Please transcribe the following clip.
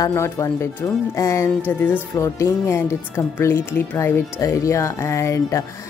Not one bedroom, and this is floating and it's completely private area, and